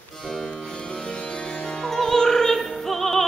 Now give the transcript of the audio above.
Au revoir.